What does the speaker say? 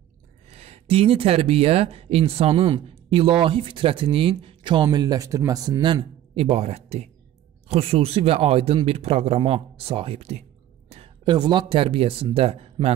Dini tərbiyə insanın ilahi fitrətinin kamilləşdirməsindən ibarətdir. Xüsusi və aydın bir proqrama sahibdir. Övlad tərbiyəsində mən